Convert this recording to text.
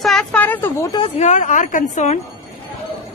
So as far as the voters here are concerned,